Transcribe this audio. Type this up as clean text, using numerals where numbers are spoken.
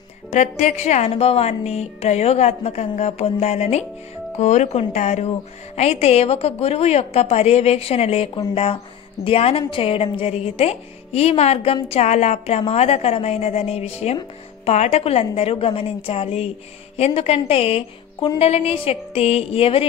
ప్రత్యక్ష అనుభవాన్ని ప్రయోగాత్మకంగా పొందాలని కోరుకుంటారు. అయితే ఒక గురువు యొక్క పర్యవేక్షణ లేకుండా ధ్యానం చేయడం జరిగితే ఈ మార్గం చాలా ప్రమాదకరమైనదనే విషయం పాఠకులందరూ గమనించాలి. ఎందుకంటే కుండలిని శక్తి ఎవరి